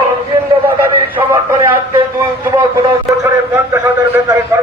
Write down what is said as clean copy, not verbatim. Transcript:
তিন দফা দাবির সমর্থনে আজকে যুব বছরে 50,000 বেকারের।